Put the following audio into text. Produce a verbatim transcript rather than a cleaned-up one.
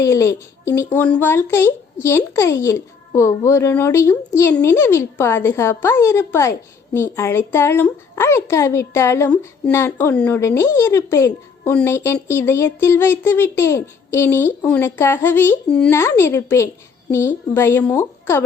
இல்லை, இனி உன் வாழ்க்கை என் கையில். ஒவ்வொரு நொடியும் என் நினைவில் பாதுகாப்பாய் இருப்பாய். நீ அழைத்தாலும் அழைக்காவிட்டாலும் நான் உன்னுடனே இருப்பேன். உன்னை என் இதயத்தில் வைத்து விட்டேன். இனி உனக்காகவே நான் இருப்பேன். நீ பயமோ கவ.